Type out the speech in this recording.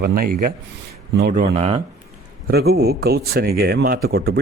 ಈಗ ನೋಡೋಣ. ರಘುವು ಕೌತ್ಸನಿಗೆ ಮಾತು ಕೊಟ್ಟು.